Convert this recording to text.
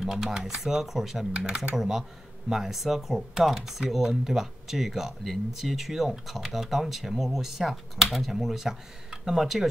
么 MySQL 下面 MySQL 什么 MySQL -con 对吧？这个连接驱动拷到当前目录下，拷到当前目录下。那么这个。